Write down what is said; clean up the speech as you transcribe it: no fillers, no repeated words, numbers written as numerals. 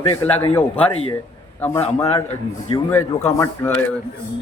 2 કલાક અહીંયા ઊભા રહીએ, અમારા જીવનું એ જોખમ.